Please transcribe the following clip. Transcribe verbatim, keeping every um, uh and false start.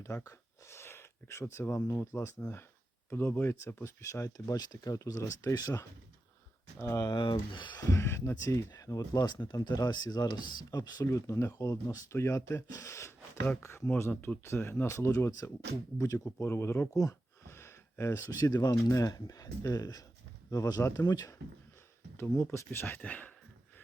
Так. Якщо це вам, ну, от, власне, подобається, поспішайте. Бачите, яка тут зараз тиша. А, на цій, ну, от, власне, там терасі зараз абсолютно не холодно стояти. Так, можна тут е, насолоджуватися у у будь-яку пору року. Е, Сусіди вам не е, заважатимуть, тому поспішайте.